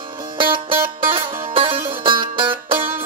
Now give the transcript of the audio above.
(no speech)